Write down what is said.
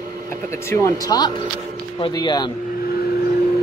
I put the two on top for the